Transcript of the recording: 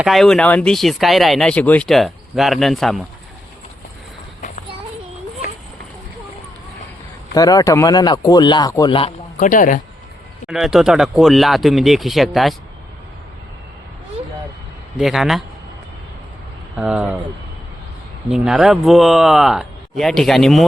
काय उन्हावन दिशीस काय राय ना अशी गोष्ट गार्डन साम. तर अठ म्हण ना कोल्हा कोल्हा कटर तो थोडा कोल्हा तुम्ही देखी शकतास. देखा ना. हो. निघणार बो या ठिकाणी.